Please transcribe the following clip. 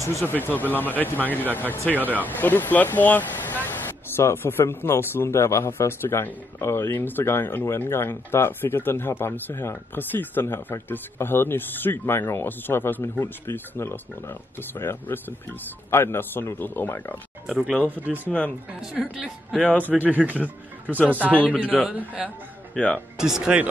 Jeg synes, jeg fik taget billeder med rigtig mange af de der karakterer der. Var du flot, mor? Så for 15 år siden, da jeg var her første gang, og eneste gang, og nu anden gang, der fik jeg den her bamse her. Præcis den her faktisk. Og havde den i sygt mange år, og så tror jeg faktisk, at min hund spiste den eller sådan noget der. Desværre. Rest in peace. Ej, den er så nuttet. Oh my god. Er du glad for Disneyland? Ja, det er hyggeligt. Det er også virkelig hyggeligt. Du ser også sød med de der. Det. Ja. Ja. Diskret.